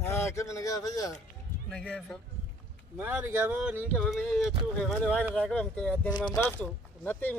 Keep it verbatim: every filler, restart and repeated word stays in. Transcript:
Akkami, nagaa fayyaa? Nagaa. Maali gaaboo niin qabamee jechuu kee malee waan irraa qabamte adda namaan baaftu natti.